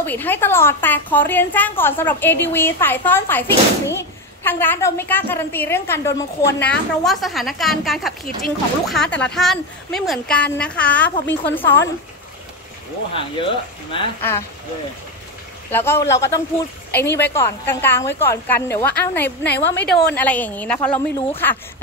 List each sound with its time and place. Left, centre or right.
0.0 s a woman's voice: centre
13.1 s speech: left
15.7 s a woman's voice: centre
19.4 s a woman's voice: left
20.2 s a woman's voice: centre